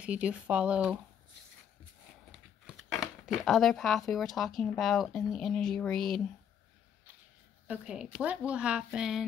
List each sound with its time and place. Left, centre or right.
0.0 s speech: centre
2.6 s speech: centre
7.6 s speech: centre